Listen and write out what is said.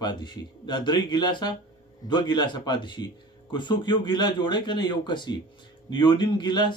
پاتې شي. دا درې ګیلاسه، دوه ګیلاسه پاتې شي. که څوک یو ګیلاس جوړی که نه، یو کس یې، نو یو نیم ګیلاس.